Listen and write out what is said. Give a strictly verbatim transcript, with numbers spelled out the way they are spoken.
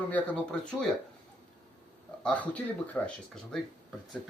Як воно працює, а хотіли би краще, скажімо, да, прицепити.